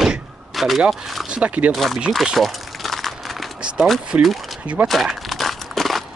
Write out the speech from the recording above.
Tá legal? Isso daqui dentro rapidinho, pessoal. Está um frio de matar.